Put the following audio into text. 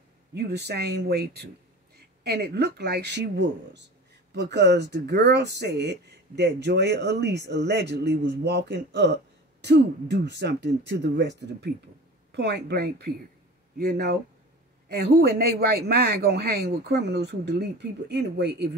You the same way too. And it looked like she was, because the girl said that Joya Alise allegedly was walking up to do something to the rest of the people. Point blank, period. You know? And who in their right mind gonna hang with criminals who delete people anyway if